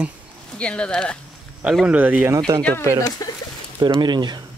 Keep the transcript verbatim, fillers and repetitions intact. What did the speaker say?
Y enlodada. Algo enlodadilla, no tanto, pero, pero miren ya.